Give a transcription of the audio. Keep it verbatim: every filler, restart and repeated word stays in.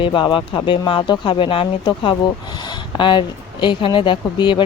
বাবা খাবে, মা তো খাবে না, আমি তো খাবো। আর এখানে দেখো বিয়ে।